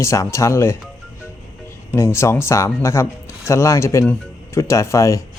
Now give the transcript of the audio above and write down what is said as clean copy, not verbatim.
3 ชั้นเลย 1 2 3 นะครับ ชั้นล่างจะเป็นชุดจ่ายไฟ